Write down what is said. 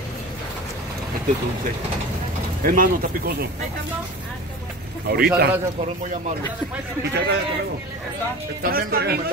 Este es dulce. Es más, no está picoso. Ahorita. Muchas gracias, fueron muy amables. Muchas gracias, hasta luego. Están bien recomendados.